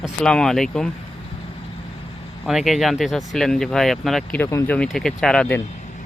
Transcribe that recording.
আসসালামু আলাইকুম। অনেকেই জানতে চাচ্ছিলেন যে ভাই আপনারা কীরকম জমি থেকে চারা দেন।